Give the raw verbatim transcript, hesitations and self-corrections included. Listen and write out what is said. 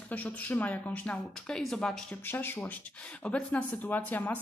Ktoś otrzyma jakąś nauczkę i zobaczcie, przeszłość. Obecna sytuacja ma